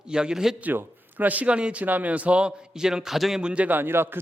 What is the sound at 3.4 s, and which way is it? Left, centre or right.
Speech, right.